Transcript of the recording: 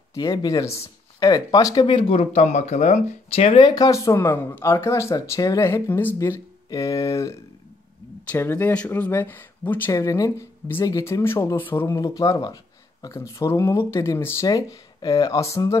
diyebiliriz. Evet, başka bir gruptan bakalım. Çevreye karşı sorumluluk. Arkadaşlar çevre, hepimiz bir çevrede yaşıyoruz ve bu çevrenin bize getirmiş olduğu sorumluluklar var. Bakın sorumluluk dediğimiz şey aslında